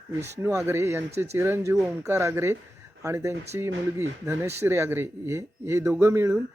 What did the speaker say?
विष्णू आगरे यांचे चिरंजीव ओंकार आगरे आणि त्यांची मुलगी धनश्री आगरे हे दोघं मिळून.